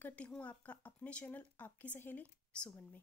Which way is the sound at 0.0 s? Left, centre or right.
Centre.